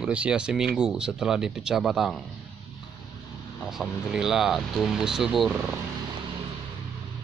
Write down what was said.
Berusia seminggu setelah dipecah batang. Alhamdulillah tumbuh subur.